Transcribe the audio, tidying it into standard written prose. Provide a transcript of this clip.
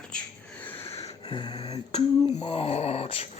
Too much.